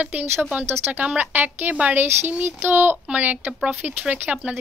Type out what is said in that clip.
350 টাকা। আমরা একেবারে সীমিত মানে একটা প্রফিট রেখে আপনাদের।